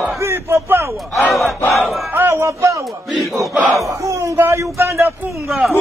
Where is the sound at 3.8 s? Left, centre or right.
Right.